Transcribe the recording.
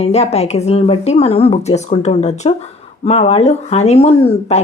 ఆ ప్యాకేజీలను బట్టి మనం బుక్ చేసుకుంటూ ఉండొచ్చు. మా వాళ్ళు హనీమూన్.